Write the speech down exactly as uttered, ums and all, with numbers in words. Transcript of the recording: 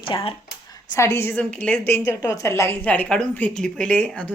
चार. साडीची चमकी लयच डेंजर टोचायला लागली, साडी काढून फेकली पहिले.